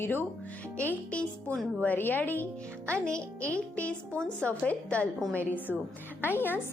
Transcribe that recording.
જીરું, 1 ટીસ્પૂન વરિયાળી અને 1 ટીસ્પૂન સફેદ તલ ઉમેરીશું. અહીંયા.